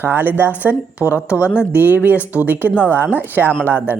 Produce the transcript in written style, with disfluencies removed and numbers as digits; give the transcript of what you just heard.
കാളിദാസൻ പുറത്തു വന്ന് ദേവിയെ സ്തുതിക്കുന്നതാണ് ശ്യാമളാദണ്ഡം.